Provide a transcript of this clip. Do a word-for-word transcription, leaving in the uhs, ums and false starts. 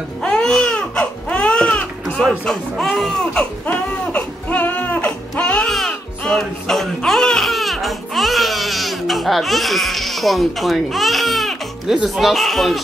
Sorry, sorry, sorry. Sorry, sorry. Ah, this is corn coin. This is not sponge.